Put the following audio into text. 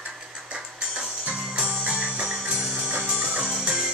(no speech)